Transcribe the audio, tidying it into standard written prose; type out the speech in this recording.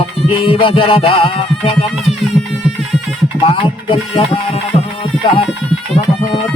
జీవ శరదాం శతం. మాంగళ్యధారణ ముహూర్తః శుభముహూర్త.